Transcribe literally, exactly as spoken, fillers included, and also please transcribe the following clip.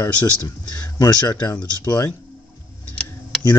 System. I'm going to shut down the display. You